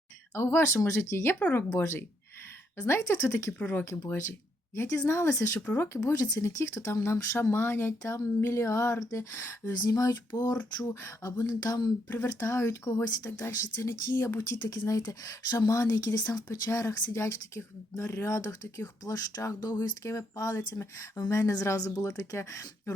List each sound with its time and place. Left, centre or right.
0.3 s speech: left
1.4 s speech: centre
1.8 s speech: left
3.6 s speech: left
3.8 s a woman's voice: left
9.7 s speech: left
12.0 s speech: left
14.1 s speech: left
14.7 s speech: left